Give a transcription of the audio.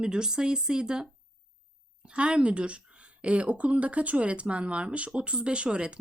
Müdür sayısıydı. Her müdür okulunda kaç öğretmen varmış? 35 öğretmen.